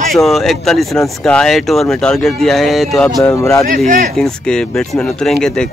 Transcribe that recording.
141 run का 8 over में target दिया है। तो अब मुराद अली किंग्स के बैट्समैन उतरेंगे।